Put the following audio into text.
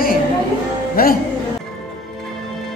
नहीं।